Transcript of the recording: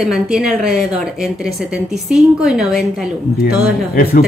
Se mantiene alrededor entre 75 y 90 alumnos. Bien, todos los